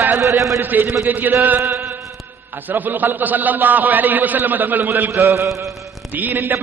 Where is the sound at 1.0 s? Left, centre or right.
Right.